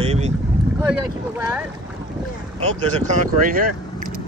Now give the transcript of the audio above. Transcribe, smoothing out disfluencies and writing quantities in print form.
Baby. Oh, you gotta keep it wet? Yeah. Oh, there's a conch right here.